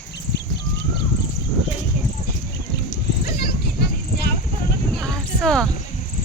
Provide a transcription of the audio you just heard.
So.